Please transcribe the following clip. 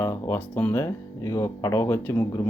వస్తుంది. ఇగో పడవకు వచ్చి ముగ్గురు.